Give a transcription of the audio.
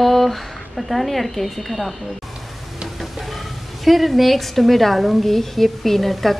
पता नहीं यार कैसे ख़राब हो गया। फिर नेक्स्ट मैं डालूँगी ये पीनट का।